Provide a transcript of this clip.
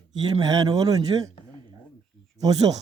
20 hane olunca bozuk.